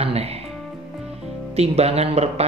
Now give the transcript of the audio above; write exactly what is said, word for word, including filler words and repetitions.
Aneh. Timbangan merpati.